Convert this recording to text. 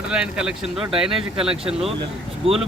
Line కలెక్షన్లు, drainage కలెక్షన్లు, school.